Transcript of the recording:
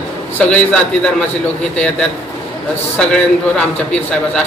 सगळे जाती धर्माचे लोक इथे येतात. सगळ्यांवर आमच्या पीर साहेबाचा.